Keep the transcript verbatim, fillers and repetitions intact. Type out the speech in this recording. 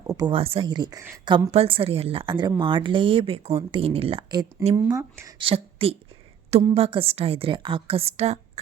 ಉಪವಾಸ ಇರಿ. ಕಂಪಲ್ಸರಿ ಅಲ್ಲ, ಅಂದರೆ ಮಾಡಲೇಬೇಕು ಅಂತ ಏನಿಲ್ಲ. ನಿಮ್ಮ ಶಕ್ತಿ ತುಂಬ ಕಷ್ಟ ಇದ್ದರೆ ಆ ಕಷ್ಟ.